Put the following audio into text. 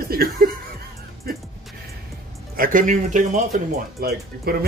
You. I couldn't even take them off anymore. Like, you put them